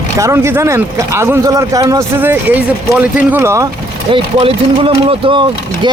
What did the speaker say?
কারণ কি জানেন, আগুন জ্বলার কারণ হচ্ছে যে এই যে পলিথিনগুলো, এই পলিথিনগুলো মূলত।